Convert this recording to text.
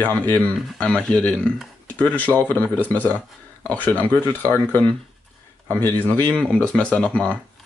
Wir haben eben einmal hier die Gürtelschlaufe, damit wir das Messer auch schön am Gürtel tragen können. Haben hier diesen Riemen, um das Messer nochmal